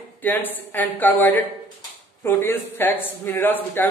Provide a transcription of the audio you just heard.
Nutrients and carbohydrate, proteins, fats, minerals, vitamin.